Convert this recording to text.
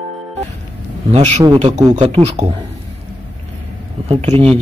Нашел вот такую катушку. Внутренний.